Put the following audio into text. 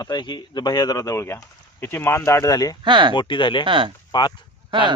आता ही भैया जरा जवळ घ्या. याची मान दाट झाली, मोठी झाली, पात.